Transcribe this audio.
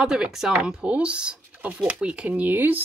Other examples of what we can use.